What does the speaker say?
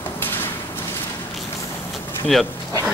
Нет.